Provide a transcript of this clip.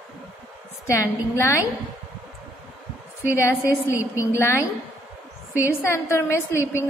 Standing line, फिर ऐसे sleeping line, फिर सेंटर में स्लीपिंग।